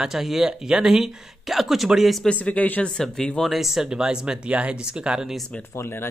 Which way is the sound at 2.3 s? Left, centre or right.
Left.